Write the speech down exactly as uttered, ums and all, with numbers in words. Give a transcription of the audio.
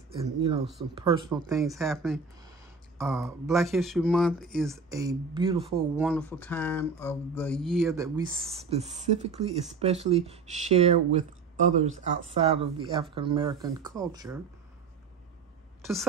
And, you know, some personal things happening. Uh, Black History Month is a beautiful, wonderful time of the year that we specifically, especially share with others outside of the African American culture to